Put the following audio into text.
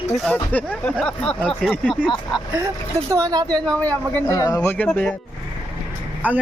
Okay. Tugtungan natin yan mamaya. Maganda yan. Maganda yan. Ang